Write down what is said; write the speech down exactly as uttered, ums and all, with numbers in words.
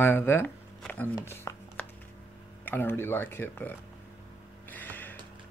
There, and I don't really like it, but.